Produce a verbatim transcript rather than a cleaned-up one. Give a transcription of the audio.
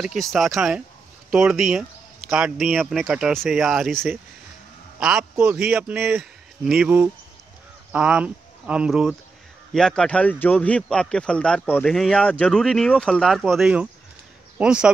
की शाखाएं तोड़ दी हैं, काट दी हैं अपने कटर से या आरी से। आपको भी अपने नींबू, आम, अमरूद या कटहल, जो भी आपके फलदार पौधे हैं, या ज़रूरी नहीं वो फलदार पौधे ही हों, उन सब।